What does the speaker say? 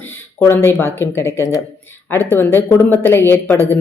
குழந்தை பாக்கியம் கிடைக்குங்க. அடுத்து வந்து குடும்பத்தில் ஏற்படுகின்ற